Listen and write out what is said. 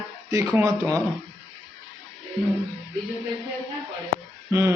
તીખું હતું, હા. બીજું કઈ ફેર ના પડે.